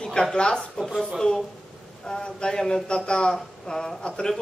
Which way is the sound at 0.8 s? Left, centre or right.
Centre.